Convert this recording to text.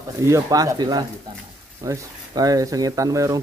Iya, pastilah. Wis kae sengetan wae urung.